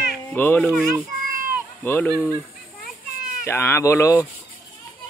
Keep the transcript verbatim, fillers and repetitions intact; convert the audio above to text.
गोलू बोलू, हाँ बोलो।